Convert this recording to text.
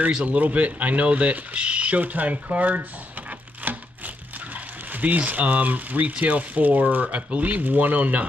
Varies a little bit. I know that Showtime Cards, these retail for, I believe, 109.